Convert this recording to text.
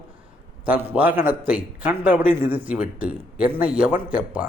தன் வாகனத்தை கண்டபடி நிறுத்திவிட்டு என்னை எவன் கேட்பான்?